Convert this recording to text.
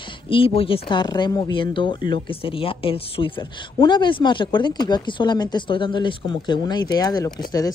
Y voy a estar removiendo lo que sería el Swiffer. Una vez más, recuerden que yo aquí solamente estoy dándoles como que una idea de lo que ustedes